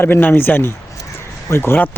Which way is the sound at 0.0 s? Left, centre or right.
Left.